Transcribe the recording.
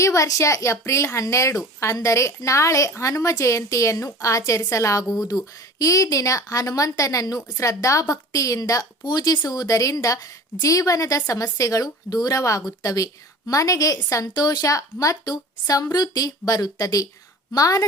ಈ ವರ್ಷ ಏಪ್ರಿಲ್ 12 ಅಂದರೆ ನಾಳೆ ಹನುಮ ಜಯಂತಿಯನ್ನು ಆಚರಿಸಲಾಗುವುದು. ಈ ದಿನ ಹನುಮಂತನನ್ನು ಶ್ರದ್ಧಾಭಕ್ತಿಯಿಂದ ಪೂಜಿಸುವುದರಿಂದ ಜೀವನದ ಸಮಸ್ಯೆಗಳು ದೂರವಾಗುತ್ತವೆ, ಮನೆಗೆ ಸಂತೋಷ ಮತ್ತು ಸಮೃದ್ಧಿ ಬರುತ್ತದೆ.